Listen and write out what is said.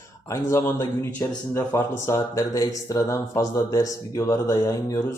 Aynı zamanda gün içerisinde farklı saatlerde ekstradan fazla ders videoları da yayınlıyoruz.